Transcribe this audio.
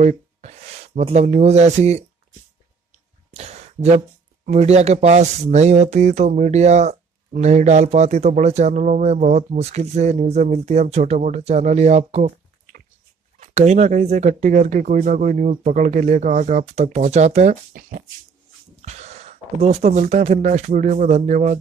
कोई मतलब न्यूज़ ऐसी जब मीडिया के पास नहीं होती तो मीडिया नहीं डाल पाती, तो बड़े चैनलों में बहुत मुश्किल से न्यूज़ें मिलती है। हम छोटे मोटे चैनल ही आपको कहीं ना कहीं से इकट्ठी करके कोई ना कोई न्यूज़ पकड़ के लेकर आकर आप तक पहुंचाते हैं। तो दोस्तों मिलते हैं फिर नेक्स्ट वीडियो में, धन्यवाद।